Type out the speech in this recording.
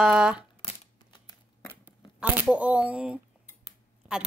Ang buong